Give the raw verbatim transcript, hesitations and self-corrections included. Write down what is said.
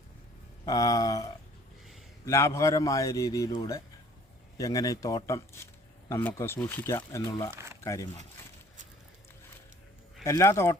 ആ, ലാഭകരമായ രീതിയിലൂടെ എങ്ങനെ ഈ തോട്ടം നമുക്ക് സൂക്ഷിക്കാം എന്നുള്ള കാര്യമാണ്. എല്ലാ തോട്ട.